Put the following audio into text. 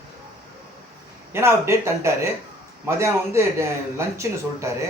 ஏன்னா அவர் டேட் தந்துட்டார், மத்தியானம் வந்து லஞ்சுன்னு சொல்லிட்டாரு.